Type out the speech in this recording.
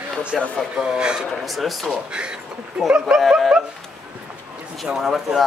Il portiere ha fatto, cioè, ha messo del suo. Comunque, diciamo, una partita.